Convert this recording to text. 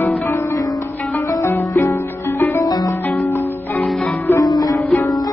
(no speech)